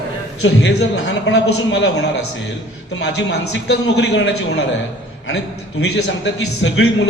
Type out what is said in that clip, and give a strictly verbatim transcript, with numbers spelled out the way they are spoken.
So हे जर लहानपणापासून मला होणार असेल तर माझी मानसिकताच नोकरी करण्याची होणार आहे. आणि तुम्ही जे सांगता की सगळी मुलं.